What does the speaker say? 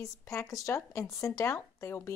Packaged up and sent out. They will be